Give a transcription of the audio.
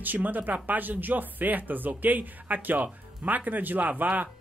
Te manda para a página de ofertas, ok? Aqui, ó, máquina de lavar.